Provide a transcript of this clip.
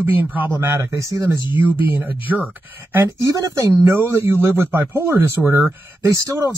Being problematic. They see them as you being a jerk. And even if they know that you live with bipolar disorder, they still don't